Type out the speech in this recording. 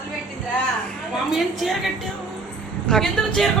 మామ ఏం చీర కట్టావు? ఎందుకు చీర?